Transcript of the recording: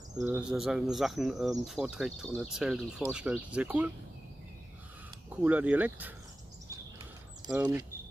Seine Sachen vorträgt und erzählt und vorstellt. Sehr cool. Cooler Dialekt.